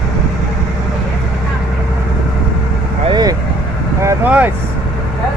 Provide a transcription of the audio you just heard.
Aí, é nóis.